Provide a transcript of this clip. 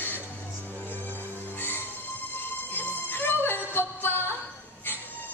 It's cruel, Papa.